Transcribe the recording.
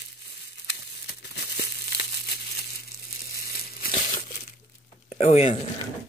Oh yeah.